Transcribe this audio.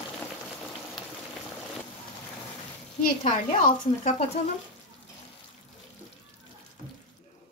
Yeterli. Altını kapatalım.